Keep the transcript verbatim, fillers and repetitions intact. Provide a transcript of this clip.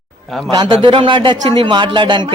అంత దూరం నాటి వచ్చింది మాట్లాడడానికి.